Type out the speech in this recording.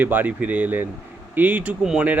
বাড়ি ফিরে এলেন। এইটুকু মনে।